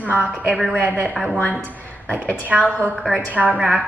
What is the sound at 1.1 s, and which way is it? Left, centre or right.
Speech, centre.